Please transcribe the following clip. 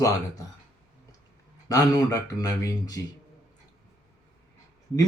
ಸ್ವಾಗತ. ನಾನು doctor Naveen G.